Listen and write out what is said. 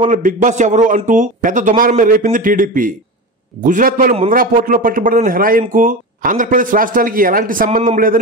ఉన్న big boss ఎవరు అంటూ పెద్ద దుమారమే రేపింది టీడీపీ. గుజరాత్లోని ముంద్రా పోర్టులో పట్టుబడిన హెరాయిన్ కు ఆంధ్రప్రదేశ్ రాష్ట్రానికి ఎలాంటి సంబంధం లేదని